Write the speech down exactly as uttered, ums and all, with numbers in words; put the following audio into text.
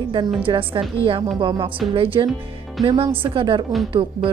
Dan menjelaskan ia membawa maksud legend memang sekadar untuk.